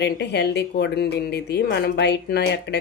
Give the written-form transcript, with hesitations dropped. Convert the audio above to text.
అంటే హెల్దీ కూడా ఉండింది ఇది. మనం బయటన ఎక్కడ.